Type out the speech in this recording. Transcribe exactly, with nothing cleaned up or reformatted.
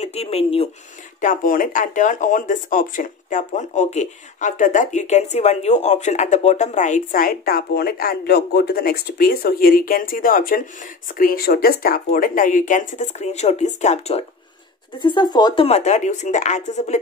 Menu. Tap on it and turn on this option. Tap on OK. After that, you can see one new option at the bottom right side. Tap on it and go to the next page. So here you can see the option screenshot. Just tap on it. Now you can see the screenshot is captured. So this is the fourth method using the accessibility.